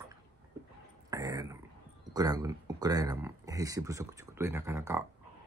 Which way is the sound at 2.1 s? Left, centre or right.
Centre.